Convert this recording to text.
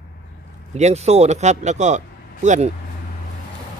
เลี้ยงโซ่นะครับ แล้วก็เปื้อน